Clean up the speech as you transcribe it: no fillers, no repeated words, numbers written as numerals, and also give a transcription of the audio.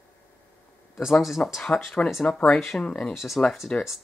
As long as it's not touched when it's in operation and it's just left to do its